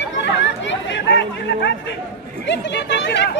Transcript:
00।